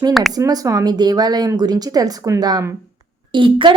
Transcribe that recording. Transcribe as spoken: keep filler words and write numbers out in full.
నరసింహస్వామి దేవాలయం గురించి తెలుసుకుందాం. ఇక్కడ.